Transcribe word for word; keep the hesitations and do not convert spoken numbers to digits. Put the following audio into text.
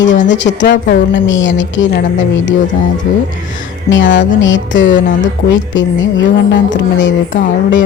இது வந்து சித்ரா பௌர்ணமி அன்னைக்கு நடந்த வீடியோ தான் அது. நீ அதாவது நேற்று நான் வந்து கோயிலுக்கு போயிருந்தேன். உய்யகொண்டான் திருமலையில் இருக்க ஆளுடைய.